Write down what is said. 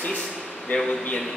There will be an